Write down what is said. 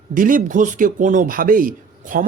দিলীপ ঘোষকে কোনোভাবেই ক্ষমা।